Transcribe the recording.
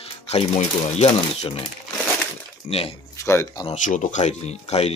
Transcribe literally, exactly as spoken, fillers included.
買い物行くのは嫌なんですよね。ね、疲れ、あの、仕事帰りに、帰り。